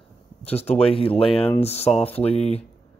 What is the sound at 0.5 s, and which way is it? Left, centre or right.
Speech, left.